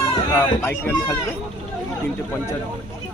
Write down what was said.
Bike rally থাকবে 3:50।